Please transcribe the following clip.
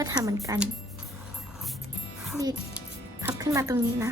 ก็ทำเหมือนกัน รีด พับขึ้นมาตรงนี้นะ